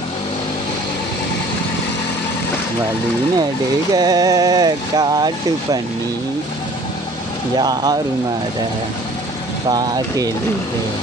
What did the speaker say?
வழி நடுக காட்டு பண்ணி யாரும் அதை பார்க்கலையே.